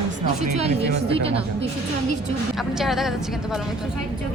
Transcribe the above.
244, দুইটা নাও, 244 যোগ। আপনি চেহারা দেখা যাচ্ছে কিন্তু ভালো মতো। 160 যোগ।